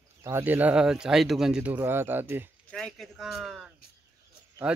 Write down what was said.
ད་དེ་ལ་ཅའི་དུ་ཀན་ཅིག་འདུག་ར། ད་དེ། चाय की दुकान। ད་